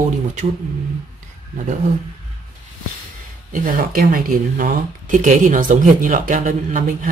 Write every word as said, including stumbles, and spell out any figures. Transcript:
Đi một chút nó đỡ hơn. Đây là lọ keo này thì nó thiết kế thì nó giống hệt như lọ keo năm linh hai.